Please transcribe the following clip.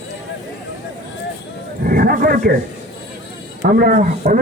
সকলকে আমরা।